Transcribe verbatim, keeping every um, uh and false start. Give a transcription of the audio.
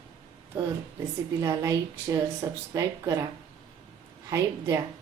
तर रेसिपीला like, share, subscribe करा, हाईप द्या.